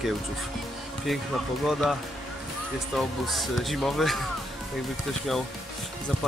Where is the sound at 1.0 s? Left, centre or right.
Centre.